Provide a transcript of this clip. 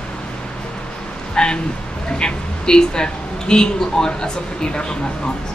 And I can taste that hing or asafoetida from that one.